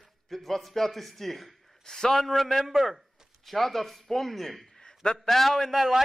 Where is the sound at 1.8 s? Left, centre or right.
Centre.